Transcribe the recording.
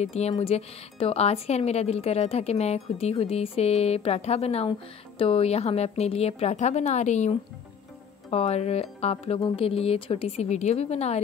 देती हैं मुझे। तो आज खैर मेरा दिल कर रहा था कि मैं खुद ही से पराठा बनाऊं, तो यहाँ मैं अपने लिए पराठा बना रही हूँ और आप लोगों के लिए छोटी सी वीडियो भी बना रही।